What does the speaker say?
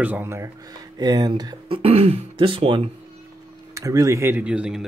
On there, and this one I really hated using in the